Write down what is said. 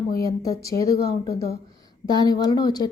ఎంత చేదుగా ఉంటుందో, దాని వలన వచ్చే.